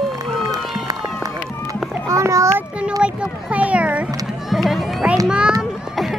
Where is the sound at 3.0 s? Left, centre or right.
Centre.